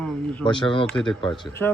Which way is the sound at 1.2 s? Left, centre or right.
Centre.